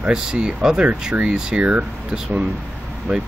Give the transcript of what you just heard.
I see other trees here. This one might